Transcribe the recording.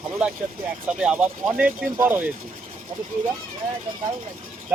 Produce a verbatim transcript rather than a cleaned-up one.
ভালো লাগছে আজকে একসাথে আবার অনেক দিন পর হয়েছে। কত সুবিধা। একদম দারুণ লাগছে।